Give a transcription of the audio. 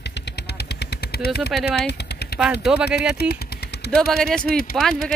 तो दोस्तों पहले हमारे पास 2 बकरियाँ थी, 2 बकरियाँ से हुई 5 बकरियाँ।